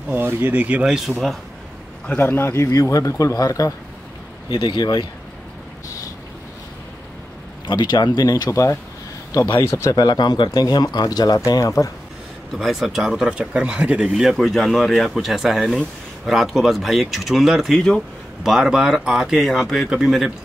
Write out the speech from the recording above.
और ये देखिए भाई सुबह खतरनाक ही व्यू है बिल्कुल बाहर का। ये देखिए भाई अभी चांद भी नहीं छुपा है। तो भाई सबसे पहला काम करते हैं कि हम आग जलाते हैं यहाँ पर। तो भाई सब चारों तरफ चक्कर मार के देख लिया, कोई जानवर या कुछ ऐसा है नहीं। रात को बस भाई एक छुछुंदर थी जो बार बार आके यहाँ पे कभी मेरे